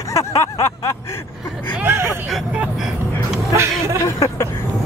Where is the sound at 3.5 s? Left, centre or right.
Right.